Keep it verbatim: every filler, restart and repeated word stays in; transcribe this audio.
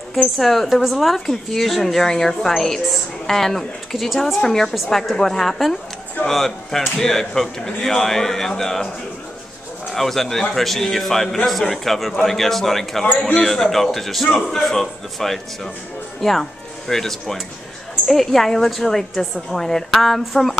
Okay, so there was a lot of confusion during your fight, and could you tell us from your perspective what happened? Well, apparently I poked him in the eye, and uh, I was under the impression you get five minutes to recover, but I guess not in California. The doctor just stopped the, fo- the fight, so Yeah. very disappointing. It, yeah, he looked really disappointed. Um, from